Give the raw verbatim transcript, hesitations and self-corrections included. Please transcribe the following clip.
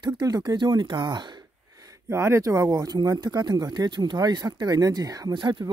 턱들도 꽤 좋으니까 이 아래쪽하고 중간 턱 같은 거 대충 도라지 삭대가 있는지 한번 살펴보고.